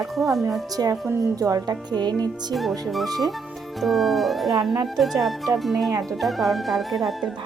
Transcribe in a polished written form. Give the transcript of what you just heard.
দেখো আমি হচ্ছে এখন জলটা খেয়ে নিচ্ছি বসে বসে। তো রান্নার তো চাপ টাপ নেই এতটা, কারণ কালকে রাতের।